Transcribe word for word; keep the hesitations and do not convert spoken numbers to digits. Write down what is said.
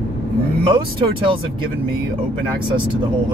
Most hotels have given me open access to the whole